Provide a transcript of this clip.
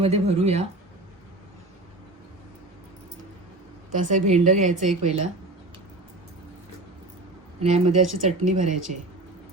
मध्ये भरूया. तर असं एक भेंड घ्यायचं एक पहिला आणि यामध्ये अशी चटणी भरायची आहे.